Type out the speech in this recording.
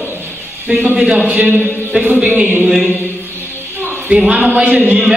Pe ko bi dok cen, pe ko bi ŋiyo ŋe. Pien wan okwaco anyim.